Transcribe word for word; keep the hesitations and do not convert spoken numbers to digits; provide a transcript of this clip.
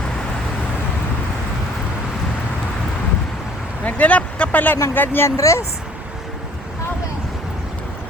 Nagdala ka pala ng ganyan, Res. Towel.